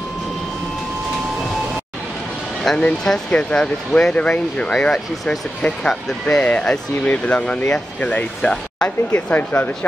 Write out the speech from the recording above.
And in Tesco's they have this weird arrangement where you're actually supposed to pick up the beer as you move along on the escalator. I think it sounds rather